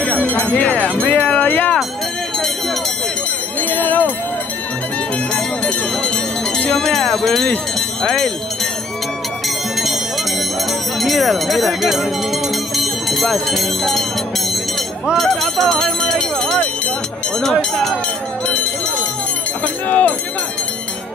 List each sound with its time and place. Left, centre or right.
0.0 s jingle bell: left
3.6 s bell: left
5.3 s bell: centre
6.8 s speech: centre
11.0 s speech: centre
15.1 s a sound: centre
17.4 s speech: centre
19.6 s speech: left